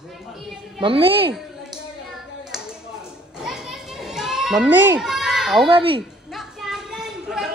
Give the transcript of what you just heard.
Mummy mummy आऊँ मैं भी?